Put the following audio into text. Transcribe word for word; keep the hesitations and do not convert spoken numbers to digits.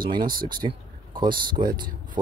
Minus sixty cos squared.